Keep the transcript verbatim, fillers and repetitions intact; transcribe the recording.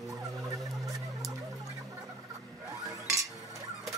(no speech)